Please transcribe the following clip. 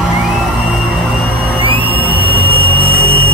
(no speech)